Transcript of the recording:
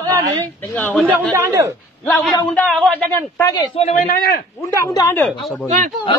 Ni undang-undang ada. Lah undang-undang awak jangan tarik sewenang-wenangnya. Undang-undang ada.